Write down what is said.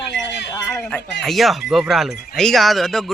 అయ్యో గోపురాలు అయ్యి కాదు, అదో.